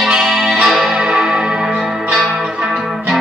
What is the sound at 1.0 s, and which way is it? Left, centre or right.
Music, centre.